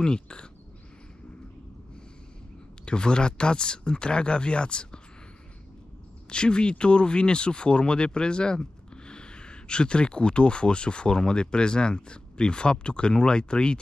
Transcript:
Unic. Că vă ratați întreaga viață. Și viitorul vine sub formă de prezent. Și trecutul a fost sub formă de prezent. Prin faptul că nu l-ai trăit.